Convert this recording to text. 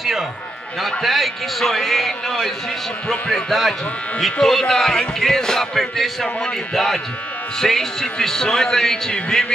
Assim, ó. Na terra em que sonhei não existe propriedade e toda a riqueza pertence à humanidade. Sem instituições a gente vive.